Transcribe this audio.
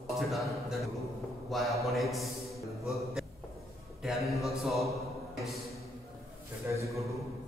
Theta, that y upon x, tan inverse of x, theta is equal to.